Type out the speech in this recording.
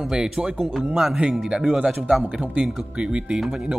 Về chuỗi cung ứng màn hình thì đã đưa ra chúng ta một cái thông tin cực kỳ uy tín và những đầu.